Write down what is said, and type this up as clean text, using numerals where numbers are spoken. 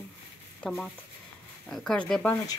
Томат. Каждая баночка.